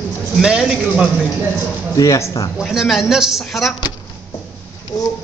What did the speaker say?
مالك المغرب. Y ya está. وحنا ما عندناش الصحراء.